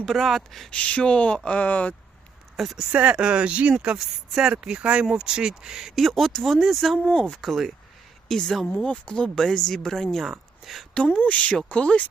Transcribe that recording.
Брат, що жінка в церкві хай мовчить. І от вони замовкли. І замовкло без зібрання. Тому що коли